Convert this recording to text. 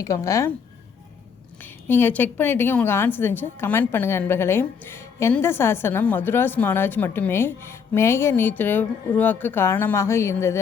பண்ணிக்கோங்க. நீங்கள் செக் பண்ணிட்டீங்க, உங்களுக்கு ஆன்சர் தெரிஞ்சு கமெண்ட் பண்ணுங்கள் நண்பர்களே. எந்த சாசனம் மதுராஸ் மாநகராட்சி மட்டுமே மேயர் நீதித்துறை உருவாக்க காரணமாக இருந்தது?